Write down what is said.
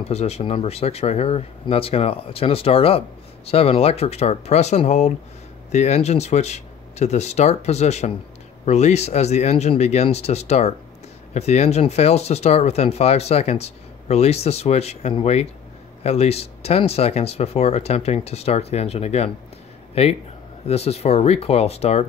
Position number 6 right here, and it's gonna start up. 7, electric start. Press and hold the engine switch to the start position. Release as the engine begins to start. If the engine fails to start within 5 seconds, release the switch and wait at least 10 seconds before attempting to start the engine again. 8, this is for a recoil start.